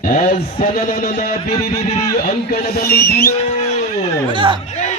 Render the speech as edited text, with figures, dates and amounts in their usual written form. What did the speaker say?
ಸನನನ ಬಿರಿಬಿರಿ ಅಂಕಣದಲ್ಲಿ ದಿನು.